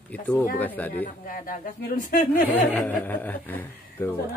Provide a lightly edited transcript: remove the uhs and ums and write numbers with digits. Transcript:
Itu bekas tadi. Nggak ada gas milun. Tuh.